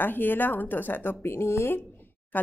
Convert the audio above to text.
Akhirlah untuk subtopik ni.